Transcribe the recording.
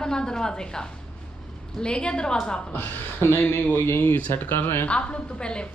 बना दरवाजे का? ले गया दरवाजा आप लोग? नहीं, वो यहीं सेट कर रहे हैं। आप लोग तो पहले।